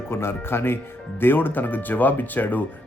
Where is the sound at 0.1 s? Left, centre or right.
Left.